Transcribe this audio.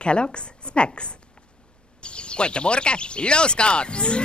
Kellogg's Smacks. Guten Morgen, los geht's!